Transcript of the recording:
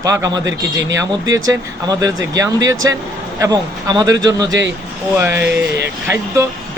পাক আমাদেরকে যে নিয়ামত দিয়েছেন, আমাদের যে জ্ঞান দিয়েছেন এবং আমাদের জন্য যে খাদ্য।